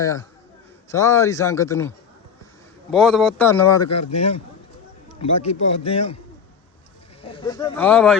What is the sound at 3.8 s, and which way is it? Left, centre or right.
Speech, left.